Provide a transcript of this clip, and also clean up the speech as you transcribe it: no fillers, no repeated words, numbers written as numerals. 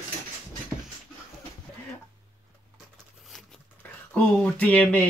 Oh dear me.